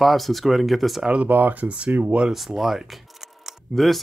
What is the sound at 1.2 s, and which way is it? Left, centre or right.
Speech, right.